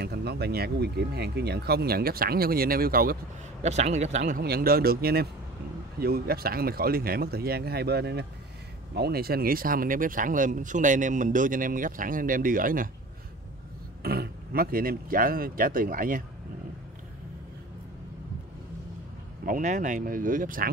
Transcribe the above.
Thanh toán tại nhà có quyền kiểm hàng, khi nhận không nhận ghép sẵn nha, có nhiều anh em yêu cầu ghép sẵn mình ghép sẵn mình không nhận đơn được nha anh em. Ví dụ ghép sẵn mình khỏi liên hệ mất thời gian cái hai bên anh em. Mẫu này xem nghĩ sao mình đem ghép sẵn lên xuống đây anh em, mình đưa cho anh em ghép sẵn anh em đi gửi nè. Mất thì anh em trả tiền lại nha. Mẫu ná này mà gửi ghép sẵn.